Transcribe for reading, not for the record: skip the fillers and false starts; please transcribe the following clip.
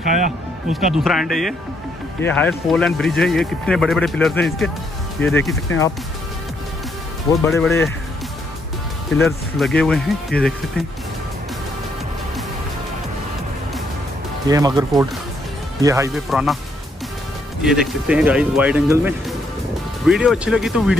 दिखाया उसका दूसरा एंड है ये highest 4 lane bridge है। ये कितने बड़े बड़े पिलर्स हैं इसके, ये देख ही सकते हैं आप, बहुत बड़े बड़े पिलर्स लगे हुए हैं, ये देख सकते हैं। ये है मगरकोट, ये हाईवे पुराना, ये देख सकते हैं guys wide angle में। वीडियो अच्छी लगी तो वीडियो।